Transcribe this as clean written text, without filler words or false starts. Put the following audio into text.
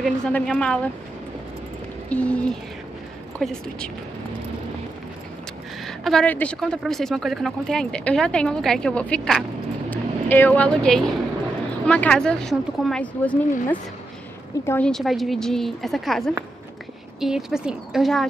Organizando a minha mala e coisas do tipo. Agora, deixa eu contar pra vocês uma coisa que eu não contei ainda. Eu já tenho um lugar que eu vou ficar. Eu aluguei uma casa junto com mais duas meninas. Então a gente vai dividir essa casa. E, tipo assim, eu já